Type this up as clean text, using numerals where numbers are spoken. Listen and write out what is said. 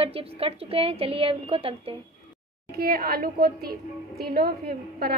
Chips cut चुके हैं, चलिए अब इनको तलते हैं। देखिए आलू को तीनों।